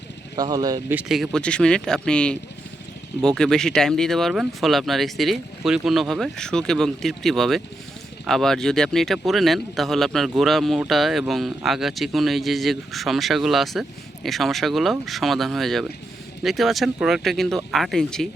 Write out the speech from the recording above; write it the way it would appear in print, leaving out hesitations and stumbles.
তাহলে 20 থেকে 25 মিনিট আপনি বউকে বেশি টাইম দিতে পারবেন, ফলে আপনার স্ত্রী পরিপূর্ণভাবে সুখ এবং তৃপ্তি পাবে। আবার যদি আপনি এটা পরে নেন তাহলে আপনার গোড়া মোটা এবং আগা চিকন এই যে যে সমস্যাগুলো আছে এই সমস্যাগুলোও সমাধান হয়ে যাবে। দেখতে পাচ্ছেন প্রোডাক্টটা কিন্তু 8 ইঞ্চি।